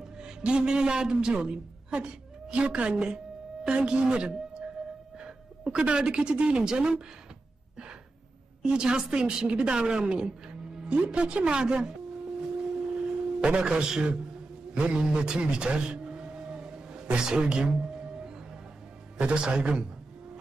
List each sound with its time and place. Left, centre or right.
0.2 s a woman's voice: centre
8.6 s a woman's voice: centre
13.0 s a man's voice: centre
19.1 s a man's voice: right